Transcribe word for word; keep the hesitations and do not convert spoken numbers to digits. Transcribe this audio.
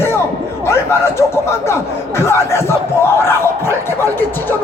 얼마나 조그만가. 그 안에서 뭐라고 발기발기 찢어.